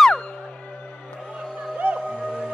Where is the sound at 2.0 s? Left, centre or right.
Right.